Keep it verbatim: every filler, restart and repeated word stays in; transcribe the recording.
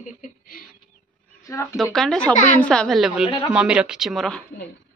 ଦୋକାନରେ ସବୁ ଜିନିଷ ଆଭେଲେବୁଲ୍। ମମି ରଖିଛି ମୋର।